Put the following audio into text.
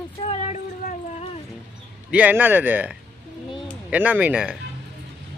விளையாட விடுவாங்க. தியா, என்னது அது? என்ன மீன்?